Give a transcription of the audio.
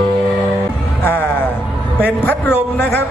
เป็นพัดลมนะครับ